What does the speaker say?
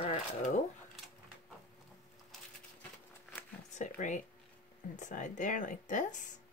Our O. I'll sit right inside there like this.